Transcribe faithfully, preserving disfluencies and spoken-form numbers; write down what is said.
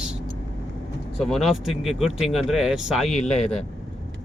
So one of thing, good thing ಅಂದರೆ ಸಾಯಿ ಇಲ್ಲೇ ಇದೆ.